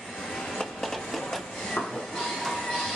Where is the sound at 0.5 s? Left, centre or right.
Centre.